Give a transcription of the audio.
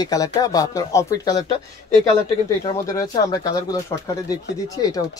এই কালারটা বা আপনার অফ হোয়াইট কালারটা, এই কালারটা কিন্তু এটার মধ্যে রয়েছে। আমরা কালারগুলো শর্টকাটে দেখিয়ে দিচ্ছি। এটা হচ্ছে।